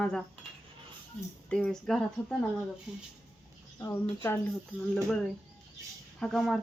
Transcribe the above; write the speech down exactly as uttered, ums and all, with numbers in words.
माझा. त्यावेळेस घरात होता ना माझा फोन, अहो, मग चाललं होतं. म्हणलं बरं आहे, हाका मार.